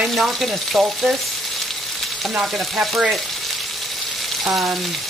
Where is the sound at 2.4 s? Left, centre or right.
Centre.